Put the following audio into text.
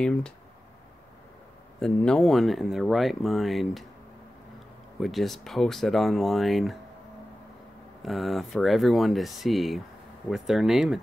Then no one in their right mind would just post it online for everyone to see with their name.